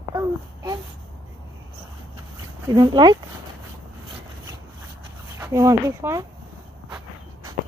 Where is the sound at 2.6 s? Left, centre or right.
Centre.